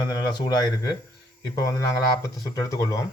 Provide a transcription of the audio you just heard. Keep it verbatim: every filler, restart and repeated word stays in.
வந்து நல்லா சூடாக இருக்குது. இப்போ வந்து நாங்கள் ஆப்பத்தை சுட்டு எடுத்துக்கொள்வோம்.